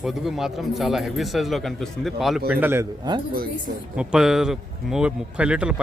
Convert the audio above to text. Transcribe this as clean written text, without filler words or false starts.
పొదుగు మాత్రం చాలా హెవీ సైజ్ లో కనిపిస్తుంది. పాలు పిండలేదు. 30 లీటర్లు.